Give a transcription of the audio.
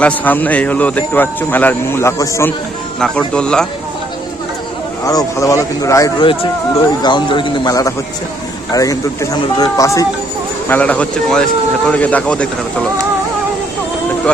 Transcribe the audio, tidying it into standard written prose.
মেলার সামনে এই হলো দেখতে পাচ্ছ মেলার মূল আকর্ষণ নাকরদোল্লা। আরো ভালো ভালো কিন্তু রাইড রয়েছে। পুরো এই গ্রাউন্ড জুড়ে কিন্তু মেলাটা হচ্ছে। আর কিন্তু স্টেশনের পাশেই মেলাটা হচ্ছে। তোমাদের ভেতরে গিয়ে দেখাবো, দেখতে থাকো, চলো। দেখতে।